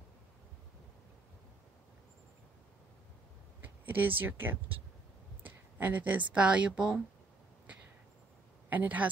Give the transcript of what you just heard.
It is your gift, and it is valuable, and it has